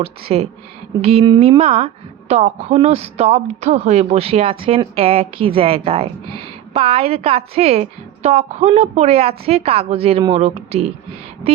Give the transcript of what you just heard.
করছে। গিন্নিমা তখনও স্তব্ধ হয়ে বসে আছেন একই জায়গায়। পায়ের কাছে তখনও পড়ে আছে কাগজের মোড়কটি।